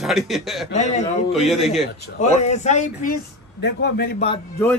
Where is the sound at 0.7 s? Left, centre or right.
Centre.